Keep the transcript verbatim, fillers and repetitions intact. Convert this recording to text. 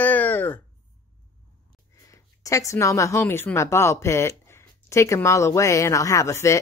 Texting all my homies from my ball pit. Take 'em all away and I'll have a fit.